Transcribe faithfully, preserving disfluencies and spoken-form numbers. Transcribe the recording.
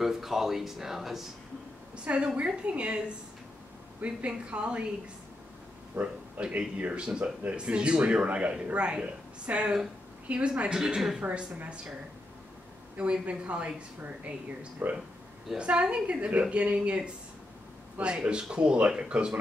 Both colleagues now. As So the weird thing is, we've been colleagues. For like eight years since I, because you were Since you- here when I got here. Right. Yeah. So he was my teacher for a semester, and we've been colleagues for eight years now. Right. Yeah. So I think at the Yeah. beginning it's like It's, it's cool, like, because when